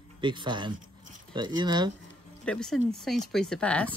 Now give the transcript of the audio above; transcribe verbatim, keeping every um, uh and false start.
Big fan. But, you know. But it was in Sainsbury's the best.